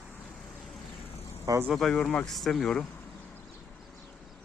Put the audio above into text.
Fazla da yormak istemiyorum.